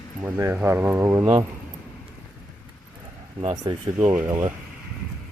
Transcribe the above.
У мене гарна новина. Настрій чудовий, але.